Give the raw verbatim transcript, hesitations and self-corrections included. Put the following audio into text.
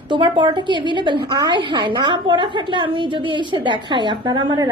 তোমার পরাটা কি এভেলেবেল? আয় হ্যাঁ, না পরা থাকলে আমি যদি এসে দেখাই আপনারা আমার।